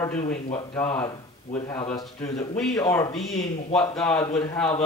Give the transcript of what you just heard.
Doing what God would have us to do, that we are being what God would have